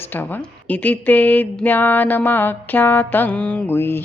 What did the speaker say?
इति ते ज्ञानमाख्यातं.